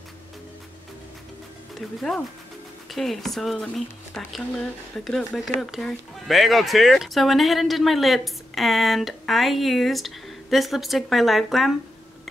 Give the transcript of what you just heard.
There we go. Okay, so let me back y'all up. Back it up, back it up, Terry. Back up, Terry. So I went ahead and did my lips, and I used this lipstick by LiveGlam.